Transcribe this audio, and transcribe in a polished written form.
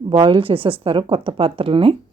Boil చేసేస్తారు కొత్త పాత్రల్ని.